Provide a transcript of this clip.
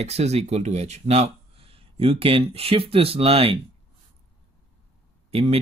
X is equal to h. Now, you can shift this line.